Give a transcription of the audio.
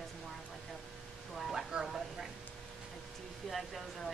As more of like a black Black girl, black right. Like, do you feel like those are